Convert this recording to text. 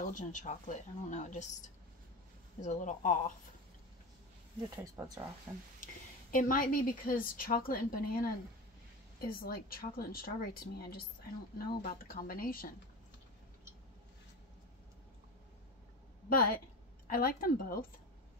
Belgian chocolate. I don't know, it just is a little off. Your taste buds are off then. It might be because chocolate and banana is like chocolate and strawberry to me. I don't know about the combination. But I like them both.